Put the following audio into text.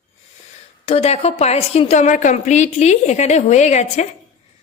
তো দেখো পায়েস কিন্তু আমার কমপ্লিটলি এখানে হয়ে গেছে।